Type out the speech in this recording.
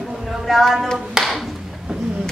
Uno grabando.